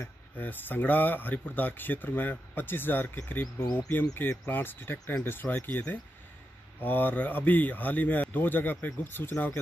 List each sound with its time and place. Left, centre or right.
0.0 s speech: left